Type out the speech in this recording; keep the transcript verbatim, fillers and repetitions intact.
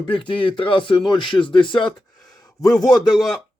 Бік тієї траси нуль шістдесят виводила.